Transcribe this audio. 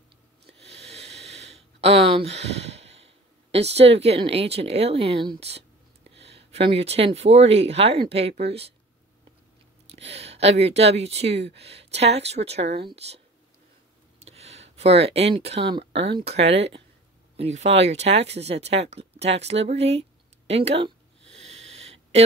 Instead of getting ancient aliens from your 1040 hiring papers of your W-2 tax returns for income earned credit, when you file your taxes at Tax Liberty income, it